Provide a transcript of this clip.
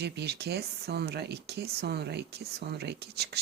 Bir kez, sonra iki, sonra iki, sonra iki çıkış.